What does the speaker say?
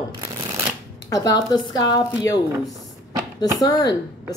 About the Scorpios. The sun.